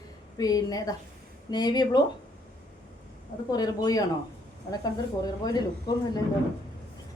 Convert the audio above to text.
പിന്നെ ഇതാ navy blue. അത് കൊറിയർ ബോയ് ആണോ? അവിടെ കണ്ടൊരു കൊറിയർ ബോയിന്റെ ലുക്കൊന്നും ഇല്ലല്ലോ.